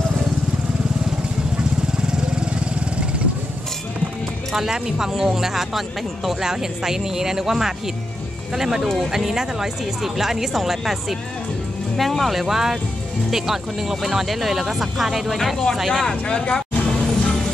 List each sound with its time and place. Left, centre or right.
2.0 s vehicle: centre
4.6 s speech: centre
16.1 s speech: left
16.5 s vehicle: centre